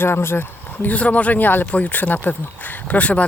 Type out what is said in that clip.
Że jutro może nie, ale pojutrze na pewno. Proszę bardzo.